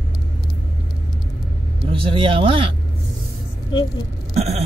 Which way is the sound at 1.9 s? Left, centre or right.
Right.